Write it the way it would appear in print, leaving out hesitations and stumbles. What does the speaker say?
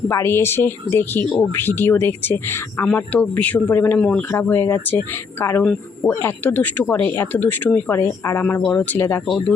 বাড়ি এসে দেখি ও ভিডিও দেখছে। আমার তো ভীষণ পরিমাণে মন খারাপ হয়ে গেছে, কারণ ও এত দুষ্টু করে, এত দুষ্টুমি করে। আর আমার বড় ছেলে দেখো।